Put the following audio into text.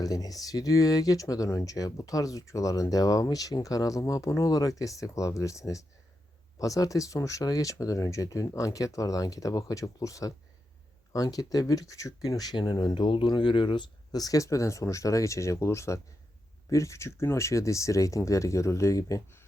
Geldiniz. Videoya geçmeden önce bu tarz videoların devamı için kanalıma abone olarak destek olabilirsiniz. Pazartesi sonuçlara geçmeden önce dün anket vardı. Ankete bakacak olursak ankette Bir Küçük Gün Işığı'nın önde olduğunu görüyoruz. Hız kesmeden sonuçlara geçecek olursak Bir Küçük Gün Işığı dizisi reytingleri görüldüğü gibi.